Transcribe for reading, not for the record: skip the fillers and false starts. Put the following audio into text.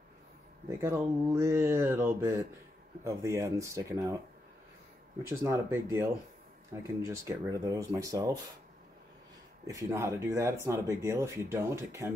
They got a little bit of the end sticking out, which is not a big deal. I can just get rid of those myself. If you know how to do that, it's not a big deal. If you don't, it can